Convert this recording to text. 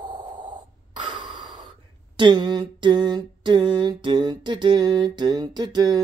Dun, dun, dun, dun, dun, dun, dun, dun.